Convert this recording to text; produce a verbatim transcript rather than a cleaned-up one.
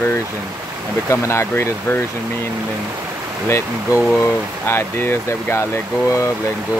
Version. And becoming our greatest version meaning letting go of ideas that we gotta let go of, letting go.